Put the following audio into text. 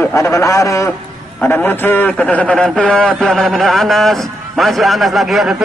Ada Ari, ada Muci, kerjasama dengan Tio, Tio dengan Anas, masih Anas lagi, ada.